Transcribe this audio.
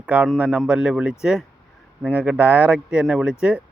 കാണുന്ന നമ്പറിൽ വിളിച്ച് നിങ്ങൾക്ക് ഡയറക്റ്റ് തന്നെ വിളിച്ച്.